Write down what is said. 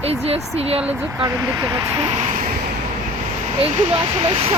এই যে সিরিয়ালে যে কারেন্ট দেখতে পাচ্ছেন, এইগুলো আসলে।